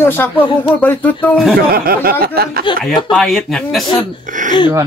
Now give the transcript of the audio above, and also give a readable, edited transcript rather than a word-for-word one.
Sampeu hungkul bari tutung. Aya pahit nya kesed.